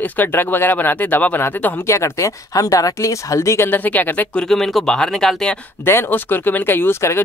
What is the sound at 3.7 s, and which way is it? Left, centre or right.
Speech, left.